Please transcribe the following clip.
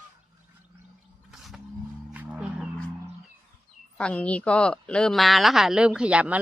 นี่ค่ะ ฝั่งนี้ก็เริ่มมาแล้วค่ะ เริ่มขยับมา